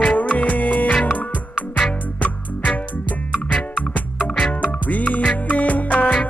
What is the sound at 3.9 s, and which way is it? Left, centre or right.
Music, left.